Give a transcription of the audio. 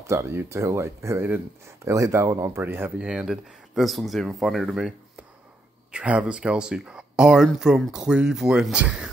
Out of you too. Like, they laid that one on pretty heavy-handed. This one's even funnier to me. Travis Kelce, I'm from Cleveland.